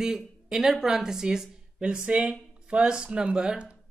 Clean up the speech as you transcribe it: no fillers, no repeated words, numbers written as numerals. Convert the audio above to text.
The inner parenthesis will say first number.